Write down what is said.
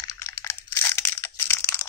(no speech)